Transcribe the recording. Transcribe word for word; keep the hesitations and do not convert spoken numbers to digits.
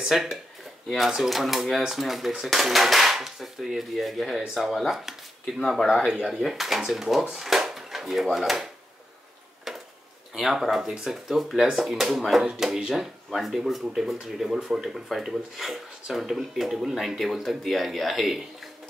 Set यहाँ से open हो गया। इसमें आप देख सकते हो, ये देख सकते हो, ये दिया गया है ऐसा वाला। कितना बड़ा है यार ये पेंसिल बॉक्स, ये वाला। यहाँ पर आप देख सकते हो plus into minus division, one table, two table, three table, four table, five table, seven table, eight table, nine table तक दिया गया है।